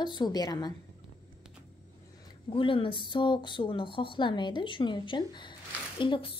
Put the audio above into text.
Suv beraman. Gulimiz sovuq suvni xohlamaydi, shuning uchun iliq.